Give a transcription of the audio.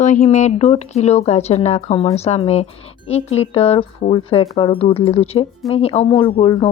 તો અહીં મેં 1.5 કિલો ગાજરના ખમણ સામે 1 લીટર ફૂલ ફેટવાળું દૂધ લીધું છે. મેં અહીં અમૂલ ગોલ્ડનો.